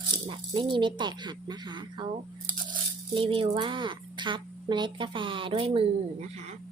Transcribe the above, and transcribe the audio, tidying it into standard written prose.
แบบไม่มีเม็ดแตกหักนะคะเขา รีวิวว่าคัดเมล็ดกาแฟด้วยมือนะคะ